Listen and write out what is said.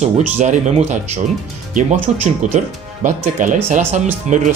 ሰዎች ዛሬ መሞታቸውን፣ የሟቾችን ቁጥር በአጠቃላይ 35 መድረሱ።